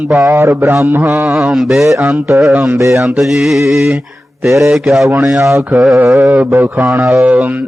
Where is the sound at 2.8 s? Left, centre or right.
Right.